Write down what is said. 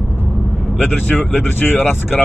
لا درتي راسك.